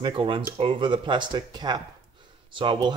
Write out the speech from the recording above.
Nickel runs over the plastic cap, so I will